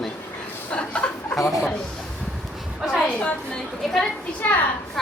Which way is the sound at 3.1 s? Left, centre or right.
Centre.